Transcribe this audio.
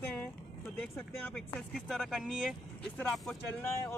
हैं। तो देख सकते हैं आप एक्सरसाइज किस तरह करनी है, इस तरह आपको चलना है। और।